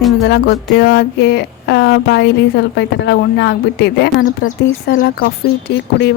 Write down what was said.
ನಿಮಗೆಲ್ಲ ಗೊತ್ತಿರೋ ಹಾಗೆ ಬಾಯಿಲಿ ಸ್ವಲ್ಪ ಈ ಥರ ಎಲ್ಲ ಹುಣ್ಣು ಆಗಿಬಿಟ್ಟಿದೆ. ನಾನು ಪ್ರತಿ ಸಲ ಕಾಫಿ ಟೀ.